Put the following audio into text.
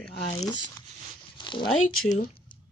Eyes. Raichu.